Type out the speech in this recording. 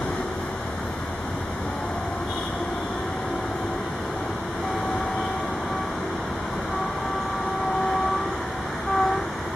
(no speech)